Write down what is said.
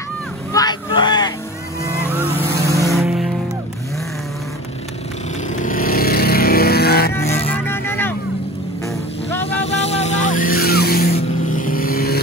Fight for it! No, no, no, no, no, no, no! Go, go, go, go, go!